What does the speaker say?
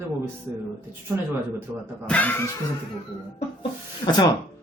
현대모비스 그때 추천해줘가지고 들어갔다가 마이너스 20% 보고. 아, 잠깐.